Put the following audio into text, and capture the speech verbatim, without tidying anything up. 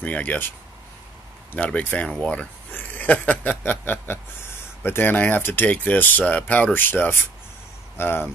Me, I guess. Not a big fan of water. But then I have to take this uh, powder stuff. Um,